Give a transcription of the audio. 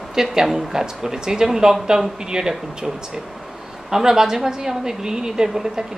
যে কেমন কাজ করেছে। এই যেমন লকডাউন পিরিয়ড এখন চলছে, আমরা মাঝে মাঝেই আমাদের গৃহিণীদের বলে থাকি।